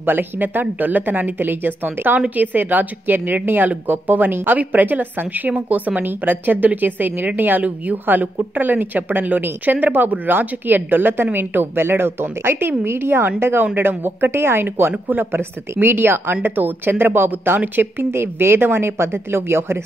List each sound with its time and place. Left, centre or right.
0.0 s a woman's voice: right